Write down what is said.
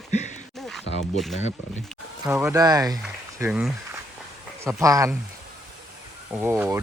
สาวบทนะครับตอนนี้ เราก็ได้ถึงสะพาน โอ้โห